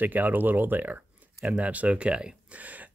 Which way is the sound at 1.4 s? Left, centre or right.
Right.